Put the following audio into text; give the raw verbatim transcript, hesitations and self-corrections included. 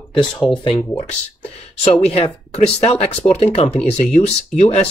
This whole thing works. So we have Cristal Exporting Company is a U S.